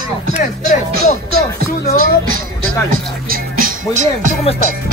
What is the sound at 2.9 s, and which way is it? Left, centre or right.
Speech, right.